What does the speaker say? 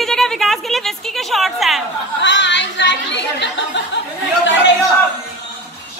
जगह विकास के लिए विस्की के शॉट्स हैं। हाँ एग्जैक्टली।